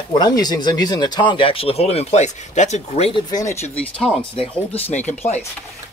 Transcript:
What I'm using is I'm using the tong to actually hold them in place. That's a great advantage of these tongs. They hold the snake in place.